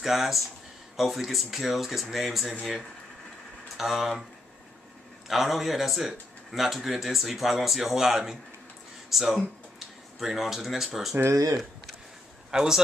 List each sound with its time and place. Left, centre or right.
0.0 s speech: centre
3.7 s speech: centre
5.3 s speech: centre
11.1 s speech: right
12.4 s a man's voice: centre